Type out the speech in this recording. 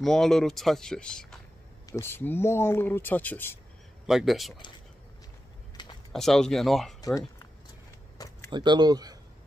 Small little touches. The small little touches. Like this one. That's how I was getting off, right? Like that little.